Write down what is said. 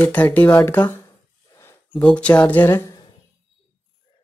ये 30 वाट का book charger है।